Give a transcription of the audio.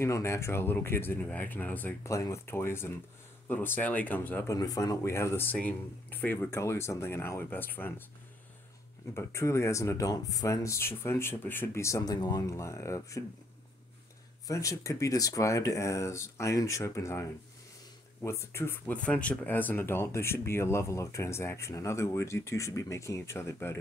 Natural how little kids interact, and I was like playing with toys, and little Sally comes up, and we find out we have the same favorite color or something, and now we're best friends. But truly, as an adult, friendship should be something along the line. Friendship could be described as iron sharpens iron. With friendship as an adult, there should be a level of transaction. In other words, you two should be making each other better.